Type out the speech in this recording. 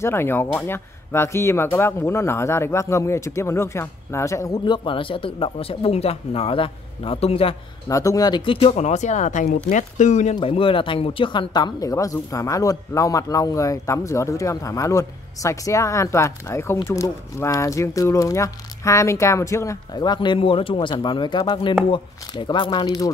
Rất là nhỏ gọn nhá. Và khi mà các bác muốn nó nở ra thì các bác ngâm cái trực tiếp vào nước cho em là nó sẽ hút nước và nó sẽ tự động nó sẽ bung ra, nở ra, nở tung ra, nở tung ra thì kích thước của nó sẽ là thành 1m4 x 70, là thành một chiếc khăn tắm để các bác dùng thoải mái luôn, lau mặt lau người, tắm rửa thứ cho em thoải mái luôn, sạch sẽ an toàn, đấy, không chung đụng và riêng tư luôn nhá. 20k một chiếc nhá. Đấy, các bác nên mua, nói chung là sản phẩm này các bác nên mua để các bác mang đi du lịch.